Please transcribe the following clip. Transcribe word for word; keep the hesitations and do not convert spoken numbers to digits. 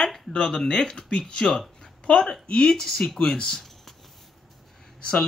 Draw the next picture for each sequence.